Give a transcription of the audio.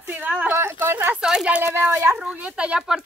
Con razón, ya le veo ya arruguita ya por